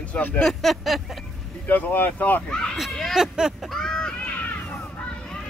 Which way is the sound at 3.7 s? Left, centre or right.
Centre.